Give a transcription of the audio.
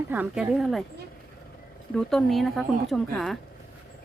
ถามแกด้วยอะไร ดูต้นนี้นะคะ คุณผู้ชมค่ะ